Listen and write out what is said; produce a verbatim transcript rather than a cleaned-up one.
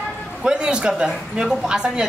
कोई नहीं यूज करता, मेरे को आसानी।